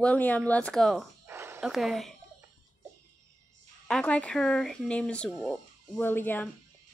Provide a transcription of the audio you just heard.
William, let's go. Okay. Act like her name is William.